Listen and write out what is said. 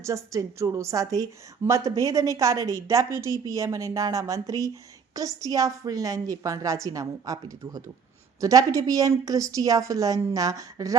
Justin Trudeau સાથે મતભેદને કારણે deputy PM અને નાણાં મંત્રી ક્રિસ્ટિયા ફ્રીલેન્ડે પણ રાજીનામું આપી દીધું હતું. તો ડેપ્યુટી પીએમ ક્રિસ્ટિયા ફ્રીલેન્ડના